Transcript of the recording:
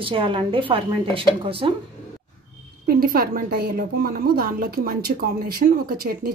చేయాలండి ఫర్మెంటేషన్ కోసం. పిండి ఫర్మెంట్ అయ్యేలోపు మనము దానిలోకి మంచి కాంబినేషన్ ఒక చట్నీ.